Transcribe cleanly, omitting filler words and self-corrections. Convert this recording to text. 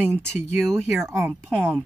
To you here on Poem.